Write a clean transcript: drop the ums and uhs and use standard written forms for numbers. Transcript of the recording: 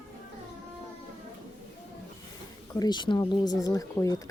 Коричнева блуза з легкої.